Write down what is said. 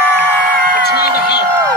We're trying to help.